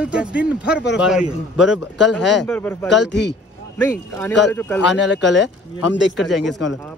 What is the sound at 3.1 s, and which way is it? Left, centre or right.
Speech, left.